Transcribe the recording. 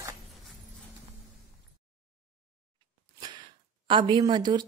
अभी मधुर।